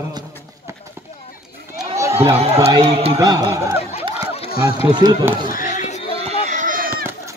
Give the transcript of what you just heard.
Block by Tiba. Pass to Silva.